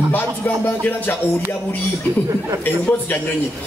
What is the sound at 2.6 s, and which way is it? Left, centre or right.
Speech, left.